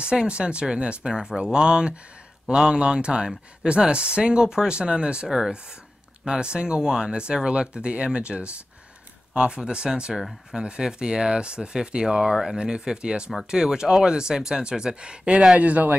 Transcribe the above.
Same sensor in this, been around for a long, long, long time. There's not a single person on this earth, not a single one, that's ever looked at the images off of the sensor from the 50S, the 50R, and the new 50S Mark II, which all are the same sensors that I just don't like.